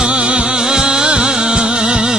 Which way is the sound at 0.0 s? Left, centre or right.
Right.